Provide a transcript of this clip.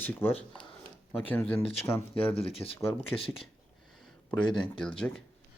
Kesik var. Makine üzerinde çıkan yerde de kesik var. Bu kesik buraya denk gelecek.